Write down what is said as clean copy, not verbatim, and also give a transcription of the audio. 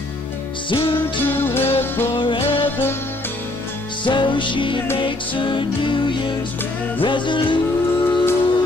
Soon to her forever, so she makes her New Year's resolution.